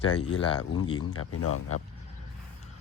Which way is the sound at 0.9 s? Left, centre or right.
Left.